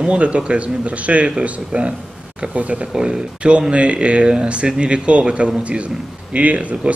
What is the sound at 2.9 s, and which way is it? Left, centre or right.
Speech, centre.